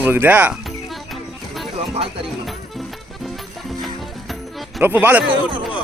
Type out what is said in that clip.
இருக்குதா? ரொம்ப பால்.